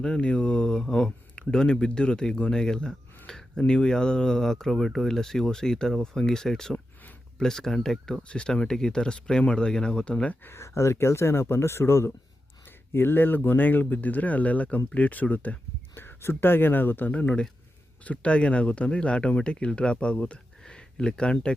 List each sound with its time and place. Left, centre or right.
0.0 s speech: centre
3.2 s a sound: centre
3.7 s speech: centre
8.3 s speech: centre
10.4 s speech: left
16.0 s speech: left
17.1 s speech: left